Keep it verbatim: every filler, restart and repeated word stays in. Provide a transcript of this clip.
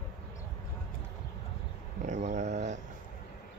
May mga.